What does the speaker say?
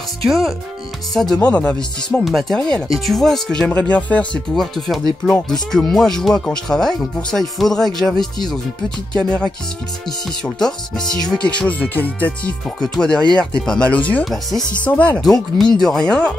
Parce que ça demande un investissement matériel. Et tu vois, ce que j'aimerais bien faire, c'est pouvoir te faire des plans de ce que moi je vois quand je travaille. Donc pour ça, il faudrait que j'investisse dans une petite caméra qui se fixe ici sur le torse. Mais si je veux quelque chose de qualitatif pour que toi derrière, t'aies pas mal aux yeux, bah c'est 600 balles. Donc mine de rien,